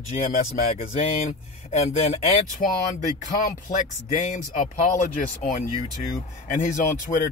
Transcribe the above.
GMS Magazine. And then Antoine, the Complex Games Apologist on YouTube, and he's on Twitter.